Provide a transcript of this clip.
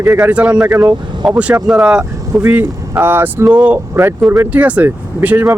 গাড়ি চালান না কেন, অবশ্যই আপনারা খুবই স্লো রাইড করবেন, ঠিক আছে? বিশেষভাবে।